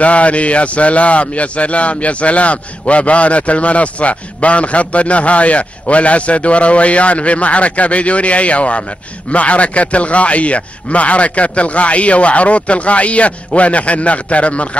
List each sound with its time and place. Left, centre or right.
0.0 s a man's voice: left